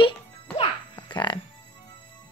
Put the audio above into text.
Yeah. Okay.